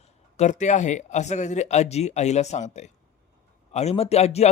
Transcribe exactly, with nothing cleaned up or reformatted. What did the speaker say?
करते आहे, असं काहीतरी आजी आईला सांगते. आणि मग ती आजी.